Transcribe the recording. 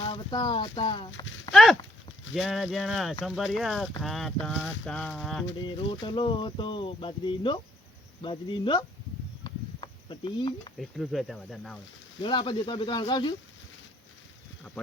આવતા હતા. જેણા જેણા સંભાર્યા ખાતા હતા. જોડે રોટલો તો બાજરીનો, બાજરીનો પટી. એટલું જ હોય ત્યાં, વધારે ના હોય. જોડે આપણે દેતા બેતા હળગાવશું.